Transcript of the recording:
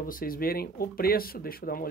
Vocês verem o preço, deixa eu dar uma